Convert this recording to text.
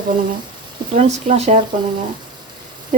பண்ணுங்கள், ஃப்ரெண்ட்ஸ்க்கெலாம் ஷேர் பண்ணுங்கள்.